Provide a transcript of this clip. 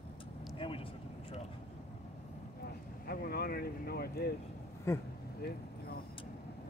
And we just hooked a new trout. I went on, I didn't even know I did. You know.